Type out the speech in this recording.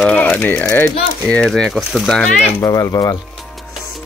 अनि यहाँ कस्तो दामी दामी बबाल बबाल।